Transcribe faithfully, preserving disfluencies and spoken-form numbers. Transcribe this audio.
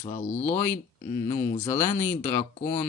Ллойд, ну, зелений дракон.